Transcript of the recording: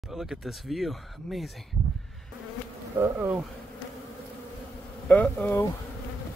But look at this view, amazing. Uh-oh. Uh-oh.